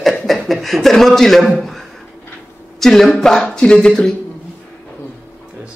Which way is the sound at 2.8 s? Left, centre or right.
Centre.